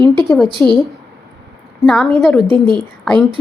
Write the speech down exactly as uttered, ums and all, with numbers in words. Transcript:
ఇంటికి వచ్చి నా మీద రుద్దింది. ఆ ఇంట్లో.